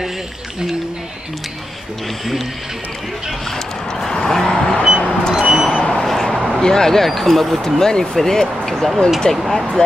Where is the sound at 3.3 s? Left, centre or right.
Centre.